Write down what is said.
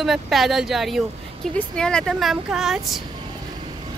मैं पैदल जा रही हूँ क्योंकि स्नेहलता मैम का आज।